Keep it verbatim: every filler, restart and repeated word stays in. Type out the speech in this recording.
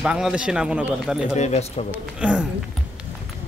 বাংলাদেশি না মনে করে তাহলে হবে। বেস্ট হবে।